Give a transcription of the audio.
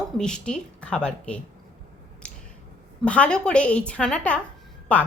মিষ্টির খাবারকে। ভালো করে এই ছানাটা।